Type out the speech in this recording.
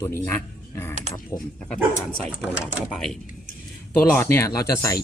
ตัวนี้นะ ครับผมแล้วก็ทำการใส่ตัวหลอดเข้าไป ตัวหลอดเนี่ยเราจะใส่